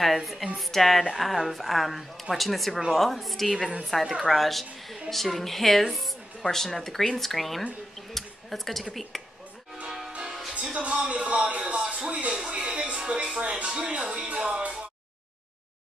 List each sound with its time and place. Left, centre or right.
0.0 s speech: centre
4.4 s speech: centre
8.1 s a sound: centre
10.5 s speech: right
11.1 s a sound: right
12.1 s music: right